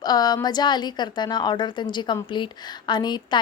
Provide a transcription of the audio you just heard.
मजा आली करताना ऑर्डर त्यांची कंप्लीट आणि.